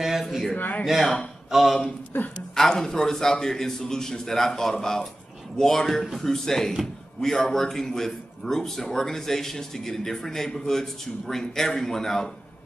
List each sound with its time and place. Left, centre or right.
0.0 s a sound: centre
0.6 s a man's voice: left
1.5 s speech: centre
2.1 s a man's voice: left
2.5 s a man's voice: centre